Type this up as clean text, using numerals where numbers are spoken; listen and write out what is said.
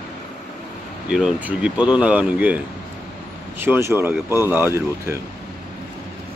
이런 줄기 뻗어나가는 게 시원시원하게 뻗어나가질 못해요.